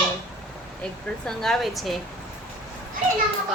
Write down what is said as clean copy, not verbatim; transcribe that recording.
એક પ્રસંગ આવે છે.